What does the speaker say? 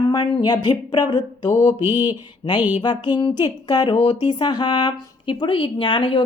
కర్మణ్యభిప్రవృత్తోపి నైవ కించిత్ కరోతి సహ. ఇప్పుడు ఈ జ్ఞానయోగి.